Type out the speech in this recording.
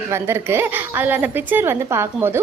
வந்திருக்கு. அதில் அந்த பிக்சர் வந்து பார்க்கும்போது.